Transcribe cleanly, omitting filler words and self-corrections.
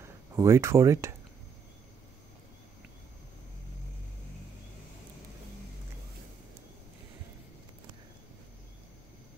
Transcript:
Wait for it.